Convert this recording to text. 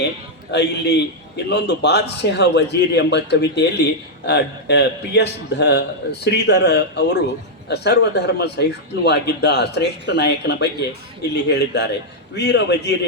ಇಲ್ಲಿ ಇನ್ನೊಂದು ಬಾದ್ಶಹ ವಜೀರ್ ಎಂಬ ಕವಿತೆಯಲ್ಲಿ PS Shridhara ಅವರು ಸರ್ವಧರ್ಮ ಸಹಿಷ್ಣುವಾಗಿದ್ದ ಶ್ರೇಷ್ಠ ನಾಯಕನ ಬಗ್ಗೆ ಇಲ್ಲಿ ಹೇಳಿದ್ದಾರೆ. ವೀರ ವಜೀರ್.